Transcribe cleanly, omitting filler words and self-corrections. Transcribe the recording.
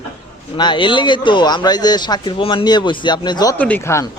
না, এর লেগেই তো আমরা এই যে সাক্ষীর প্রমাণ নিয়ে বসছি, আপনি যতটি খান।